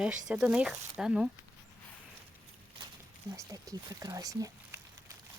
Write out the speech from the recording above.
До них, та ну. Ось такі прекрасні.